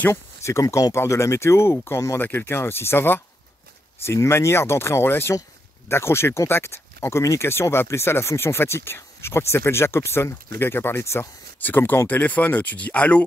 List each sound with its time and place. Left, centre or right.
0.1 s speech: left; by 13.2 s centre